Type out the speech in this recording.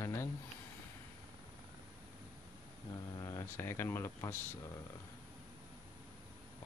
Kanan, saya akan melepas.